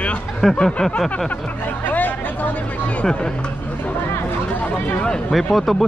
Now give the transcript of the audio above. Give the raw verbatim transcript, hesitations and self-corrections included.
Wait, that's only for kids. May photo booth.